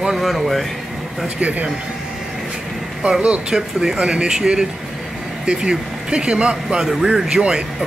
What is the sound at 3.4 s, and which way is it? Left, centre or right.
Speech, centre.